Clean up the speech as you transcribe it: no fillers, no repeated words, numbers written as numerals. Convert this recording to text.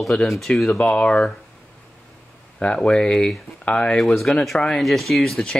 Bolted them to the bar. That way, I was gonna try and just use the chain.